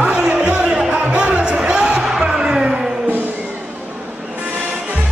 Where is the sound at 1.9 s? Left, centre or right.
Centre.